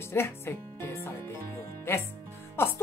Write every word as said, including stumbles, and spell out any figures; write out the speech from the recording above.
してね、設計されているようです。まあ、スト